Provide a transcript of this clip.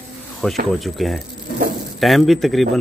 खुश्क हो चुके हैं। टाइम भी तकरीबन।